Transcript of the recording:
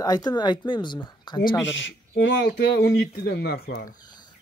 Aytmaymizmi? Qanchadir? 15, 16, 17 dan narxlari.